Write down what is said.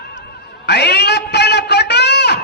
5 లక్షల కొట్టు.